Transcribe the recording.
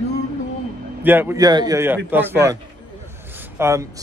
Yeah, that's fine.